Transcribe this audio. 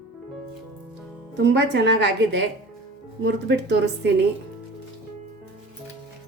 ತುಂಬ ಚೆನ್ನಾಗಾಗಿದೆ. ಮುರಿದ್ಬಿಟ್ಟು ತೋರಿಸ್ತೀನಿ.